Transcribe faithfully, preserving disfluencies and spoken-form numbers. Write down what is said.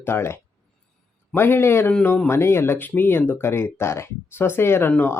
ಮಹಿಳೆಯರನ್ನು ಮನೆಯ ಲಕ್ಷ್ಮಿ ಎಂದು ಕರೆಯುತ್ತಾರೆ. ಸೊಸೆಯರನ್ನು.